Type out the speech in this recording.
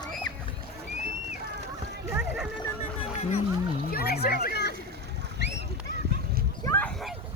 No.